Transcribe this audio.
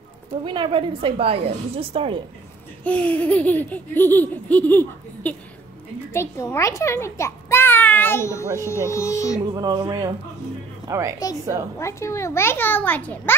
But we're not ready to say bye yet. We just started. Thank you for watching. Bye. I need to brush again because she's moving all around. All right. So. Watching. Watch it. Bye.